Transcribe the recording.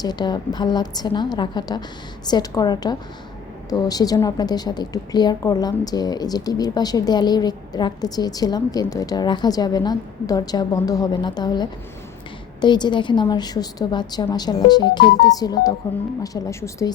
এটা ভাল লাগছে না রাখাটা, সেট করাটা। তো সেজন্য আপনাদের সাথে একটু ক্লিয়ার করলাম যে এই যে টিভির পাশের দেয়ালেই রাখতে চেয়েছিলাম, কিন্তু এটা রাখা যাবে না, দরজা বন্ধ হবে না তাহলে। তো এই যে দেখেন আমার সুস্থ বাচ্চা মাশাআল্লাহ, সে খেলতেছিল তখন মাশাআল্লাহ সুস্থই।